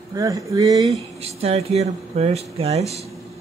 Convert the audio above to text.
We start here first, guys.